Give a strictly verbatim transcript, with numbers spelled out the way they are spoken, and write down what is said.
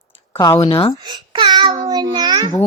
కావున కావున. భూమి.